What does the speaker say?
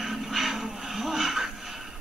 Look.